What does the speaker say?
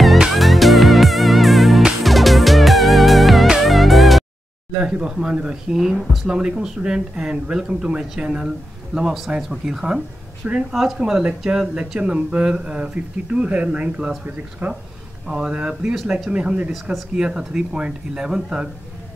बिस्मिल्लाहिर्रहमानिर्रहीम। अस्सलाम वालेकुम student and welcome to my channel Love of Science Wakil Khan. Student, आज का हमारा लेक्चर नंबर 52 है 9th class physics का, और प्रीवियस लेक्चर में हमने डिस्कस किया था 3.11 तक।